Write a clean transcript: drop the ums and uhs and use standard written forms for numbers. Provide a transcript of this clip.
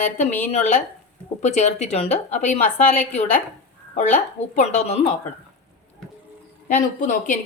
നേരത്തെ മീനിനുള്ള ഉപ്പ് ചേർത്തിട്ടുണ്ട്. അപ്പോൾ ഈ മസാലയ്ക്കൂടെ ഉള്ള ഉപ്പുണ്ടോയെന്നൊന്ന് നോക്കണം. ഞാൻ ഉപ്പ് നോക്കി, എനിക്ക്.